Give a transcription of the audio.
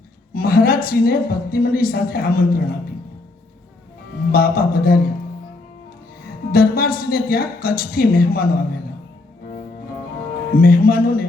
મહારાજશ્રીને ભક્તિમંડળી સાથે આમંત્રણ આપ્યું. બાપા પધાર્યા. દરબારશ્રીને ત્યાં કચ્છથી મહેમાનો આવેલા. મહેમાનોને.